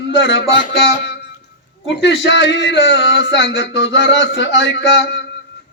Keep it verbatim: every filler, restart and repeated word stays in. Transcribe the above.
सुंदर बाका, कुठे शाहीर सांगतो जरास ऐका.